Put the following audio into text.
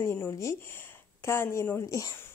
Cannelloni.